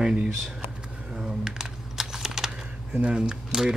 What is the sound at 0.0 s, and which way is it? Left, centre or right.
Speech, centre.